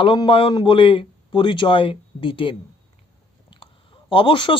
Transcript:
বালম্বায়ন বলে পরিচয় দিতেন। অবশ্য।